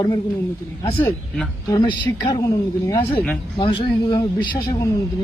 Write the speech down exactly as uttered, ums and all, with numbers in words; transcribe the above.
ধর্মের কোনো উন্নতি নেই, আছে? না। ধর্মের শিক্ষার কোনো উন্নতি নেই, আছে? নাই। মানুষের হিন্দু ধর্মের বিশ্বাসের কোনো উন্নতি নেই।